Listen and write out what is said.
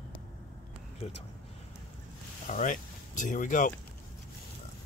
All right, so here we go.